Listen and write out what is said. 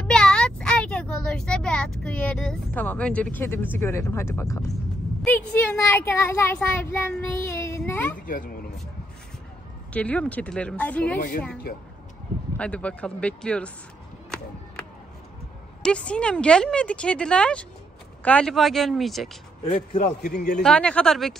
Bir at, erkek olursa bir at koyarız. Tamam, önce bir kedimizi görelim, hadi bakalım. Diksiyon arkadaşlar sahiplenme yerine. Geldik ya hacım oğluma. Geliyor mu kedilerimiz? Arıyor şu an. Geldik ya. Hadi bakalım, bekliyoruz. Elif Sinem gelmedi kediler. Galiba gelmeyecek. Evet kral, kedin gelecek. Daha ne kadar